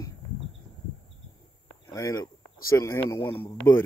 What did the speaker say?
And I ended up selling him to one of my buddies.